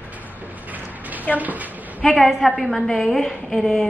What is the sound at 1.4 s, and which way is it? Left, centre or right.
Speech, right.